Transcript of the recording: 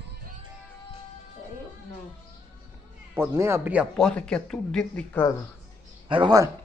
Saiu? Não. Pode nem abrir a porta que é tudo dentro de casa. Vai pra fora.